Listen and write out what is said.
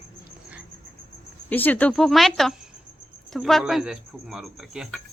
વિશુ, તું ફૂંક માર તો. તું ફૂંક. બોલાઈ જાય, ફૂંક મારું તો કે.